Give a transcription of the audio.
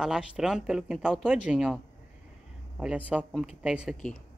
Alastrando pelo quintal todinho, ó. Olha só como que tá isso aqui.